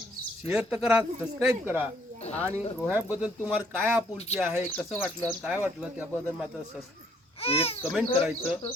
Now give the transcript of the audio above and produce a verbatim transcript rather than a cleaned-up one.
Share तर करा, subscribe करा आणि रोह्याबद्दल तुम्हाला काय आपुलकी आहे, कसं वाटलं, काय वाटलं, त्याबद्दल मात्र सस एक कमेंट करायचं.